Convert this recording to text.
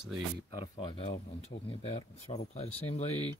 The butterfly valve I'm talking about, throttle plate assembly.